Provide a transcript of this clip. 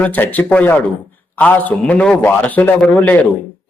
చచ్చిపోయాడు. ఆ సొమ్మును వారసులెవరూ లేరు.